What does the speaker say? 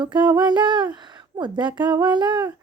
కావాలా ముద్ద కావాలా?